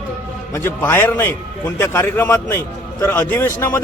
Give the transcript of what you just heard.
म्हणजे बाहेर नाही, कोणत्या कार्यक्रमात नाही, तर अधिवेशनामध्ये.